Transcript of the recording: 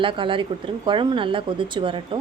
கலரி கொடுத்துருங்க. குழம்பு நல்லா கொதிச்சு வரட்டும்.